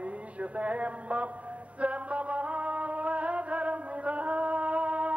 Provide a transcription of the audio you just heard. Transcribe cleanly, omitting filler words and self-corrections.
Dice sempe, sempe pe l'eternità.